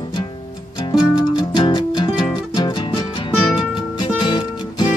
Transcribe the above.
(no speech)